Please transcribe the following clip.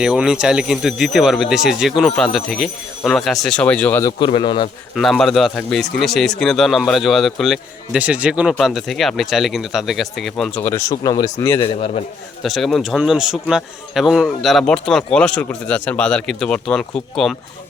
উনি চাইলে কিন্তু দিতে পারবে দেশের যে কোনো প্রান্ত থেকে। ওনার কাছে সবাই যোগাযোগ করবেন, ওনার নাম্বার দেওয়া থাকবে স্ক্রিনে, সেই স্ক্রিনে দেওয়া নাম্বারে যোগাযোগ করলে দেশের যে কোনো প্রান্ত থেকে আপনি চাইলে কিন্তু তাদের কাছ থেকে পঞ্চগড়ের শুকনো মরিচ নিয়ে যেতে পারবেন দর্শক। এবং ঝনঝন শুকনা, এবং যারা বর্তমান কলাস্টোর করতে যাচ্ছেন, বাজার কিন্তু বর্তমান খুব কম।